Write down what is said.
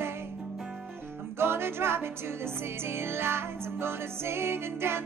I'm gonna drive me to the city lights. I'm gonna sing and dance.